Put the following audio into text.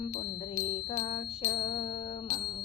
Pundarikaksha.